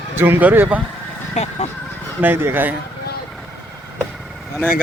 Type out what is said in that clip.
Zoom કરું એ પણ નહીં દેખાય. અને.